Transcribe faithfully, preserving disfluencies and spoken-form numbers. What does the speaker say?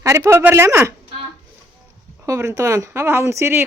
ಹರಿಪ, ಹೋಗಿ ಬರ್ಲಿ ಅಮ್ಮ. ಹೋಗ್ಬರ್ತೀನಿ ತಗೋ ನಾನು. ಅವ ಅವ್ನ ಸೀರೆ.